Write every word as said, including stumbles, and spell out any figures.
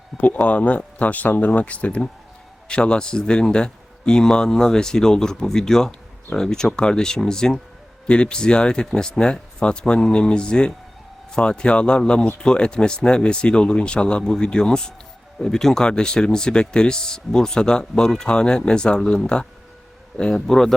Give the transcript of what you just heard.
Bu anı taçlandırmak istedim. İnşallah sizlerin de imanına vesile olur bu video. Birçok kardeşimizin gelip ziyaret etmesine, Fatma ninemizi fatihalarla mutlu etmesine vesile olur inşallah bu videomuz. Bütün kardeşlerimizi bekleriz. Bursa'da Baruthane Mezarlığı'nda. Burada.